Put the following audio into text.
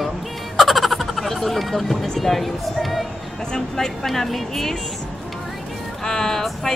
Matutulog daw muna si Darius. Kasi ang flight pa namin is 5.